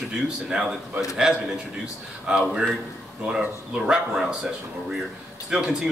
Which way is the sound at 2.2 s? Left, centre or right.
Centre.